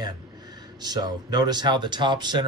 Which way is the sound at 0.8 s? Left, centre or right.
Centre.